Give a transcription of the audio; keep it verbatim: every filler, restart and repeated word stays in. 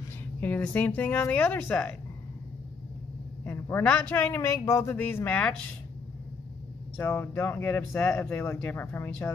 You can do the same thing on the other side. And we're not trying to make both of these match, so don't get upset if they look different from each other.